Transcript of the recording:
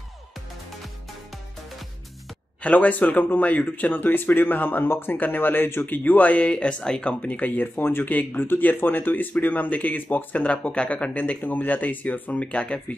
Hello guys, welcome to my YouTube channel. तो इस video में हम अनबॉक्सिंग करने वाले हैं जो कि UIISI company का ईयरफोन, जो कि एक ब्लूटूथ ईयरफोन है। तो इस वीडियो में हम देखेंगे इस बॉक्स के अंदर आपको क्या क्या कंटेंट देखने को मिल जाता है, इस ईयरफोन में क्या क्या